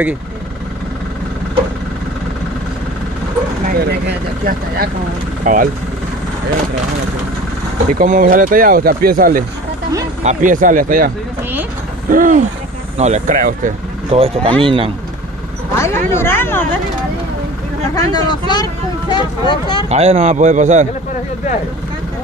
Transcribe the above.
Aquí. Imagínate que desde aquí hasta allá, como... Cabal. ¿Y cómo sale hasta allá? ¿Usted a pie sale? A pie sale hasta allá. Sí. No le creo a usted. Todo esto caminan. Ahí los miramos, ¿ves? Pasando los cercos y cercos y cercos. Ahí no va a poder pasar. ¿Qué le pareció el viaje?